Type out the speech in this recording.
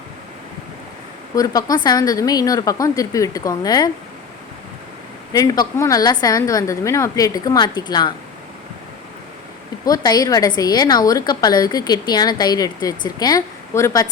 ஒரு பக்கம் செவந்ததுமே இன்னொரு பக்கம் திருப்பி விட்டுக்கோங்க. ரெண்டு பக்கமும் நல்லா செவந்து வந்ததுமே நம்ம பிளேட்டுக்கு மாற்றிக்கலாம். இப்போது தயிர் வடை செய்ய நான் 1 கப் அளவுக்கு கெட்டியான தயிர் எடுத்து வச்சுருக்கேன். ஒரு பச்சை